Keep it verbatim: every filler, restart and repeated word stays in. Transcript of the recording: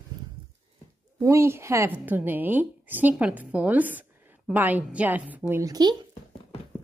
We have today Secret Falls by Jeff Wilke.